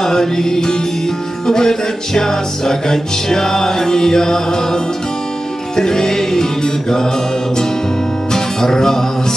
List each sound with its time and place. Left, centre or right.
0.0 s music: centre
5.8 s music: centre
8.3 s music: centre